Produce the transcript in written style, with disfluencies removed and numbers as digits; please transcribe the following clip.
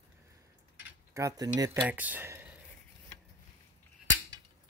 Got the Knipex.